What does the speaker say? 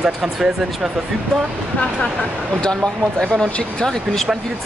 Unser Transfer ist ja nicht mehr verfügbar. Und dann machen wir uns einfach noch einen schicken Tag. Ich bin gespannt, wie das